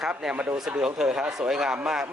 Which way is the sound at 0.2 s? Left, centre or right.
Centre.